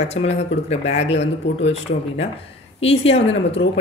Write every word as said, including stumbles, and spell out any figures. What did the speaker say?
பச்சை மிளகாய் கொடுக்குற பேக்கில் வந்து போட்டு வச்சிட்டோம் அப்படின்னா ஈஸியாக வந்து நம்ம த்ரோ.